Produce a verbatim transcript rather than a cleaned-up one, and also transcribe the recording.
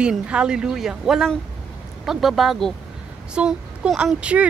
Hallelujah. Walang pagbabago. So, kung ang church